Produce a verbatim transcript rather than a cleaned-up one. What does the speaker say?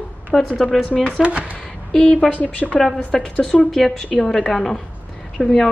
Bardzo dobre jest mięso. I właśnie przyprawy z takie to sól, pieprz i oregano, żeby miało.